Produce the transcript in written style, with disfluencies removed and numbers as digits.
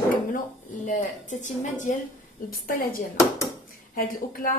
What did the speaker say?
نكملوا التتمة ديال البسطيله ديالنا. هاد الأكلة.